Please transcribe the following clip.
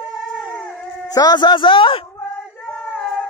Sa, sa, sa.